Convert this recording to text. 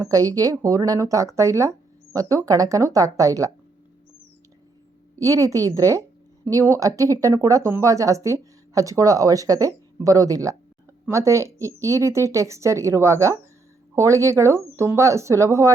ಕೈಗೆ ಹೂರಣನೂ ತಾಗ್ತಾ ಇಲ್ಲ ಮತ್ತು ಕಣಕನೂ ತಾಗ್ತಾ ಇಲ್ಲ. ಈ ರೀತಿ ಇದ್ದರೆ ನೀವು ಅಕ್ಕಿ ಹಿಟ್ಟನ್ನು ಕೂಡ ತುಂಬ ಜಾಸ್ತಿ ಹಚ್ಕೊಳ್ಳೋ ಅವಶ್ಯಕತೆ ಬರೋದಿಲ್ಲ. ಮತ್ತು ಈ ರೀತಿ ಟೆಕ್ಸ್ಚರ್ ಇರುವಾಗ ಹೋಳಿಗೆಗಳು ತುಂಬ ಸುಲಭವಾಗಿ.